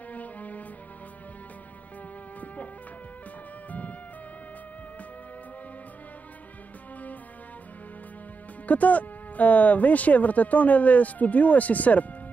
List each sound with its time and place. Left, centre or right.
0.1 s music: left
2.4 s insect: left
8.6 s speech: left